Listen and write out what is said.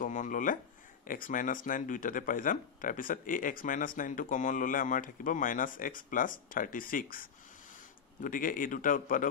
Common ল'লে x minus 9 দুইটাতে পাই যাম। তাৰপিছত এই এক্স মাইনাছ 9টো কমন ল'লে আমাৰ থাকিব minus x plus 36। গতিকে এই দুটা উৎপাদক।